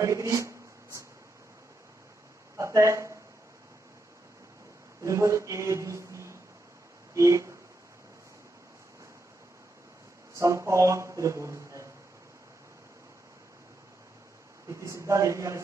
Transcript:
Degree. अतः त्रिभुज ABC एक समकोण त्रिभुज है। इतनी सीधा ले लिया।